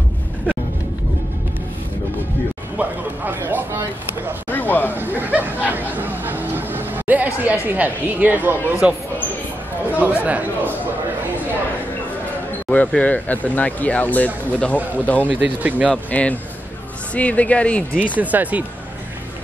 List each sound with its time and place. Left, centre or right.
2.8 s speech: right
3.3 s a sound: right
4.5 s a sound: left
4.9 s hubbub: right
7.6 s speech: right
10.2 s speech: centre
12.6 s speech: centre
15.2 s speech: centre
15.9 s speech: centre
18.1 s speech: centre